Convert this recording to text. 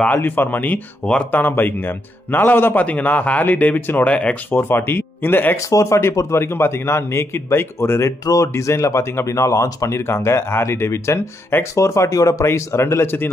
Value for money ஒர்த்தான பைக்குங்க. நாலாவதா பார்த்தீங்கன்னா ஹார்லி டேவிட்சனோட X440. இந்த X440 பொறுத்த வரைக்கும் பார்த்தீங்கன்னா நேக்கிட் பைக் ஒரு ரெட்ரோ டிசைன்ல பார்த்தீங்க அப்படின்னா லான்ச் பண்ணியிருக்காங்க ஹார்லி டேவிட்சன். X440ஓட பிரைஸ் 2,40,000.